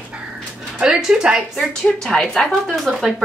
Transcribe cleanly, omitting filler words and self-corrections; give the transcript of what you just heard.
Are there two types? There are two types. I thought those looked like